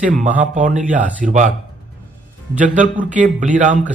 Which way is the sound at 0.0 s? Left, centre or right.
Right.